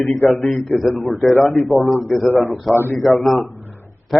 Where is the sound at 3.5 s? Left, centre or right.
Left.